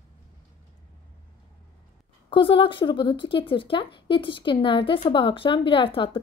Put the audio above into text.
Kozalak şurubunu tüketirken yetişkinlerde sabah akşam birer tatlı